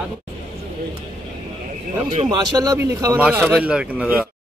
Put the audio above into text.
उसमें माशाल्लाह भी लिखा हुआ। माशाल्लाह नजर।